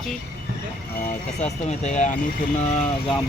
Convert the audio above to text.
कसं असतं माहिती आहे का, आम्ही पूर्ण.